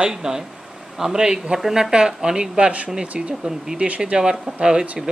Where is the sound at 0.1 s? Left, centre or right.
Centre.